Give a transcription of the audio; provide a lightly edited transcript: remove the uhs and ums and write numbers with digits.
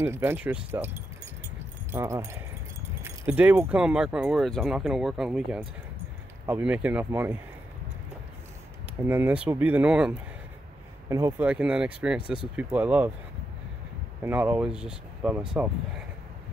Adventurous stuff. The day will come, mark my words, I'm not going to work on weekends. I'll be making enough money. And then this will be the norm. And hopefully I can then experience this with people I love and not always just by myself.